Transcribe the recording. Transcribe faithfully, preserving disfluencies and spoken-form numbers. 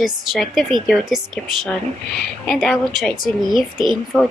Just check the video description and I will try to leave the info.